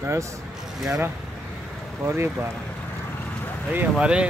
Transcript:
10, 11 और ये 12। भाई हमारे।